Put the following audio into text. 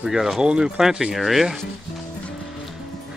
We got a whole new planting area.